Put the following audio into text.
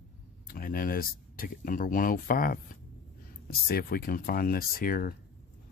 And it is ticket number 105. Let's see if we can find this here.